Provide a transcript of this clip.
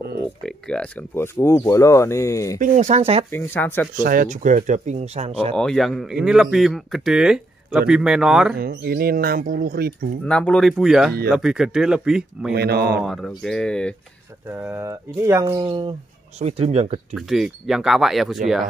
Oke, gas kan bosku, bolo nih. Pink Sunset. Pink Sunset bosku. Saya juga ada Pink Sunset. Oh, yang ini lebih gede, lebih menor. Ini 60.000. 60.000 ya, iya. Lebih gede, lebih menor. Oke. Ada ini yang Sweet Dream yang gede. Gede, yang kawak ya bosku ya.